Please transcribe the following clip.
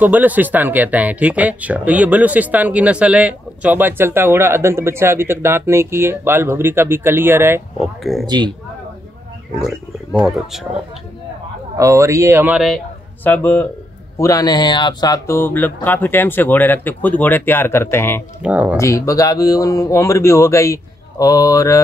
को बलूचिस्तान कहते हैं, ठीक है। अच्छा। तो ये बलूचिस्तान की नस्ल है, चौबा चलता घोड़ा, अदंत बच्चा, अभी तक दांत नहीं किए, बाल भबरी का भी क्लियर है। ओके जी, बहुत अच्छा। और ये हमारे सब पुराने हैं आप साहब, तो मतलब काफी टाइम से घोड़े रखते, खुद घोड़े तैयार करते हैं जी। बगा अभी उन उम्र भी हो गई और।